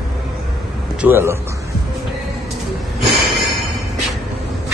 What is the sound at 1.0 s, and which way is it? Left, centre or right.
Speech, centre.